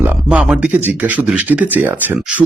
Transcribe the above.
মা আমার দিকে জিজ্ঞাসু দৃষ্টিতে চেয়ে আছেন।